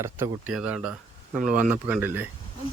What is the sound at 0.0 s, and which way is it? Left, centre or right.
Speech, centre.